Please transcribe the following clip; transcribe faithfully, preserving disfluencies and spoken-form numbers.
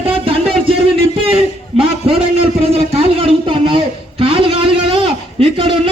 దండోరు చెరువు నింపి మా కోడంగల్ ప్రజల కాలు కడుగుతున్నావు. కాలు కాదు కదా, ఇక్కడ ఉన్న.